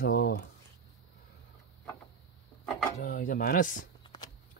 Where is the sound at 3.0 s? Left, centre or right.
Left.